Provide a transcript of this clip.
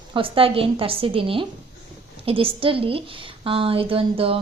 ಹೊಸದಾಗಿ ಏನು ತರಿಸಿದ್ದೀನಿ ಇದಿಷ್ಟರಲ್ಲಿ ಇದೊಂದು.